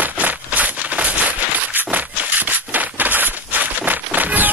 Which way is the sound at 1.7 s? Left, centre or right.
Right.